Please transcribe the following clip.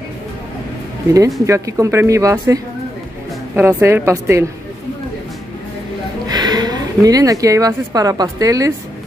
Miren, yo aquí compré mi base para hacer el pastel. Miren, aquí hay bases para pasteles.